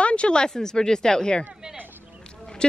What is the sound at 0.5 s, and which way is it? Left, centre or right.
Speech, left.